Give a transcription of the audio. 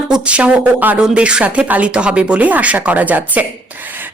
উৎসাহ ও আনন্দের সাথে পালিত হবে বলে আশা করা যাচ্ছে।